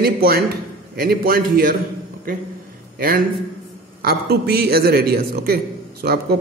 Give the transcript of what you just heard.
Any point here, okay, and up to P as a radius, okay. So आपको।